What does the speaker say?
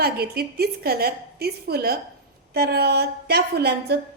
बागेतली तीच कलर, तीच फुलं. तर त्या फुलांचं.